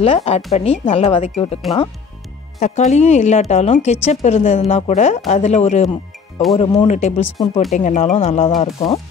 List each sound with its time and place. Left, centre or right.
0.0 s a woman's voice: left
2.6 s a woman's voice: left
7.2 s speech: centre
7.7 s a woman's voice: left